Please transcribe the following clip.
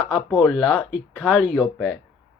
Apolla i Kaliope.